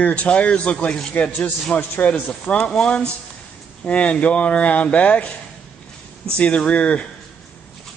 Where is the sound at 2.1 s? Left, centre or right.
Centre.